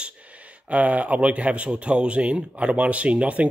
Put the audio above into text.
I would like to have it so it toes in. I don't want to see nothing.